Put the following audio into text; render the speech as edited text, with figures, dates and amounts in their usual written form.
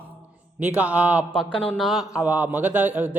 నీకు ఆ పక్కన ఉన్న ఆ మగ.